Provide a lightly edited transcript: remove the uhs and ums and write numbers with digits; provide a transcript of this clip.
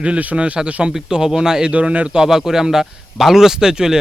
রিলেশনের সাথে সম্পৃক্ত হব না, এই ধরনের তওবা করে আমরা ভালো রাস্তায় চলে।